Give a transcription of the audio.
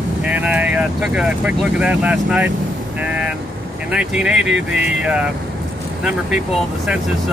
And I took a quick look at that last night, and in 1980, the number of people, the census